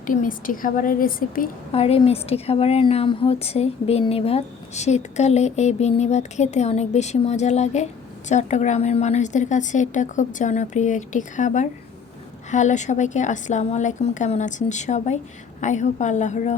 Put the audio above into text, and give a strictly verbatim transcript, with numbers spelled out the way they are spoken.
একটি মিষ্টি খাবারের রেসিপি। আর এই মিষ্টি খাবারের নাম হচ্ছে বিন্নি ভাত। শীতকালে এই বিন্নি ভাত খেতে অনেক বেশি মজা লাগে। চট্টগ্রামের মানুষদের কাছে এটা খুব জনপ্রিয় একটি খাবার। হ্যালো সবাইকে, আসসালামু আলাইকুম। কেমন আছেন সবাই? I hope আল্লাহর।